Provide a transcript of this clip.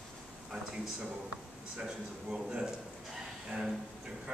I teach several sections of WorldNet, and they're